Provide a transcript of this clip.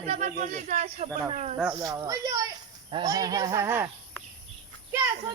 আবার বললে যা সর্বনাশ। দাঁড়াও, দাঁড়াও, দাঁড়াও। ওই যে ওই হ্যাঁ হ্যাঁ হ্যাঁ হ্যাঁ হ্যাঁ। কে?